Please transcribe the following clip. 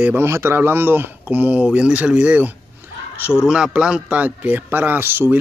Vamos a estar hablando, como bien dice el video, sobre una planta que es para subir.